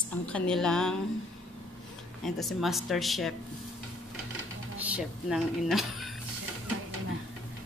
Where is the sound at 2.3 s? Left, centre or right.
Centre.